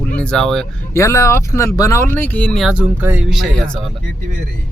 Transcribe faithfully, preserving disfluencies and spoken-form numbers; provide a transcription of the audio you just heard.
पुलनी जावं. याला ऑप्शनल बनवलं नाही की यांनी अजून काही विषय याचा वाला? केटीवेर आहे.